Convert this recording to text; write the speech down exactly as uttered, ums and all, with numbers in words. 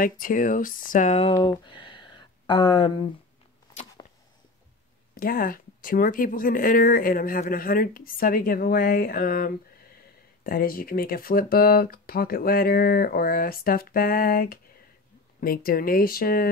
Like to. So, um, yeah, two more people can enter, and I'm having a hundred subby giveaway. Um, that is, you can make a flip book, pocket letter, or a stuffed bag, make donations.